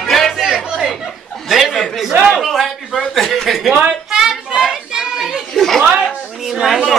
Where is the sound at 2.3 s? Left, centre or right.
Centre.